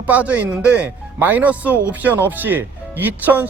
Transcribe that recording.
빠져 있는데 마이너스 옵션 없이.